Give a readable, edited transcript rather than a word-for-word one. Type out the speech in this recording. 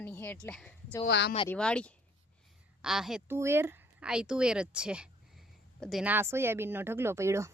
હે એટલે જો આ અમારી વાડી, આ હે તુવેર, આ તુવેર જ છે બધી. ના સોયાબીનનો ઢગલો પડ્યો.